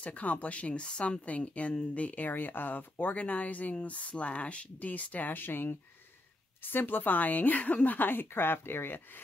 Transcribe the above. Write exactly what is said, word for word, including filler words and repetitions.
Accomplishing something in the area of organizing slash destashing, simplifying my craft area.